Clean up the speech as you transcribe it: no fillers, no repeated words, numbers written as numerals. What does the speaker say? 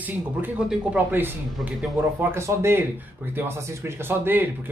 5. Por que que eu tenho que comprar o Play 5? Porque tem o God of War que é só dele, porque tem o Assassin's Creed que é só dele, porque